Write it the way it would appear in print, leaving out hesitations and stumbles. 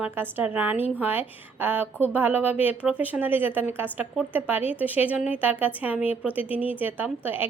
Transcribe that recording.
কাজটা রানিং হয়, খুব ভালোভাবে প্রফেশনালি যাতে আমি কাজটা করতে পারি। তো সেই জন্যই তার কাছে আমি প্রতিদিনই যেতাম। তো।